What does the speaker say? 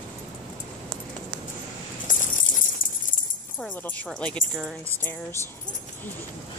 Poor little short-legged girl and stairs.